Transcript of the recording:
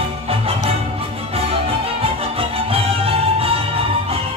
(no speech)